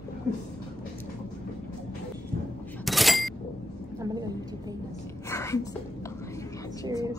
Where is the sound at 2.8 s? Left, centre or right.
Centre.